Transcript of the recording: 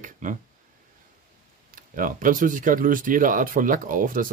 Ne? Ja, Bremsflüssigkeit löst jede Art von Lack auf. Das ist